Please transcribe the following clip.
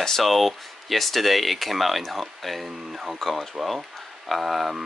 So yesterday it came out in Hong Kong as well.